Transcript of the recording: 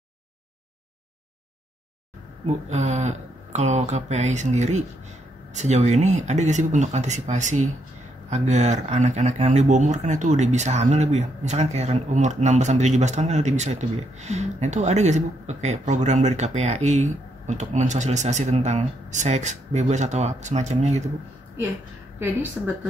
Bu, kalau KPAI sendiri sejauh ini ada gak sih Bu untuk antisipasi agar anak-anak yang di bawah umur kan itu udah bisa hamil ya Bu ya? Misalkan kayak umur 16 sampai 17 tahun kan udah bisa itu Bu ya. Nah itu ada gak sih Bu kayak program dari KPAI untuk mensosialisasi tentang seks bebas atau apa semacamnya gitu Bu? Iya, jadi sebetulnya.